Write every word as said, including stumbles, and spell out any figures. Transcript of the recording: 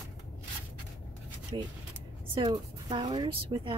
Wait, so flowers without.